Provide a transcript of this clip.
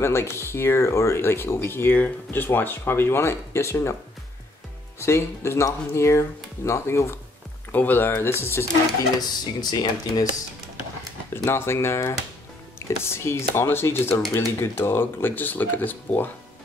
Went like here or like over here. Just watch. Harvey, you want it? Yes or no? See, there's nothing here, nothing over there. This is just emptiness. You can see emptiness. There's nothing there. He's honestly just a really good dog. Like, just look at this boy.